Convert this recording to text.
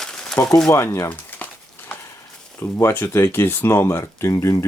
Пакування. Тут бачите якийсь номер.